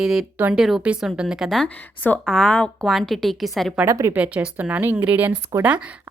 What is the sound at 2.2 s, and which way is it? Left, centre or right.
Speech, centre.